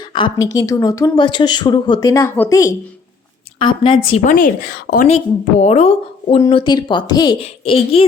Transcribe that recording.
আপনি কিন্তু নতুন বছর শুরু হতে না হতেই আপনার জীবনের অনেক বড় উন্নতির পথে এগিয়ে।